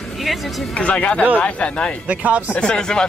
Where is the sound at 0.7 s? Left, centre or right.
Left.